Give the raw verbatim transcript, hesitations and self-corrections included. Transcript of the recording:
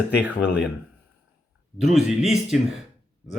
Хвилин. Друзі, лістінг.